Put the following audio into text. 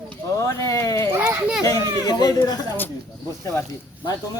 ওরে সেই মিলে গেছে। বুঝতে পারছি, মানে তুমি।